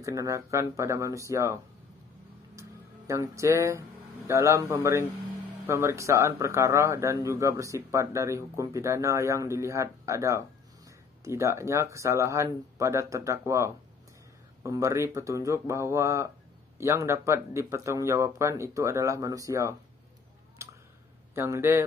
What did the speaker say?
Dikenakan pada manusia. Yang C, dalam pemeriksaan perkara dan juga bersifat dari hukum pidana yang dilihat ada tidaknya kesalahan pada terdakwa, memberi petunjuk bahwa yang dapat dipertanggungjawabkan itu adalah manusia. Yang D,